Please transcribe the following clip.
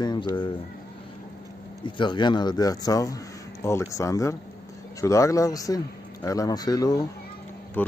זה התארגן על ידי הצאר אלכסנדר, שהוא דאג לרוסים, היה להם אפילו.